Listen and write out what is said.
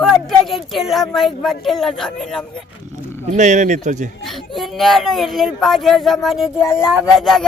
ಹೊಟ್ಟೆಗಿಟ್ಟಿಲ್ಲ, ಮೈಗೆ ಬಟ್ಟಿಲ್ಲ ಸ್ವಾಮಿ ನಮ್ಗೆ. ಇನ್ನ ಏನೇನಿತ್ತು ಅಜ್ಜಿ? ಇನ್ನೇನು ಇರ್ಲಿಲ್ಲ, ಪಾತ್ರೆ ಸಾಮಾನಿದ್ದು ಎಲ್ಲ. ಬೆದಾಗ.